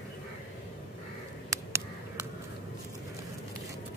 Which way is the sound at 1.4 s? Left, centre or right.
Centre.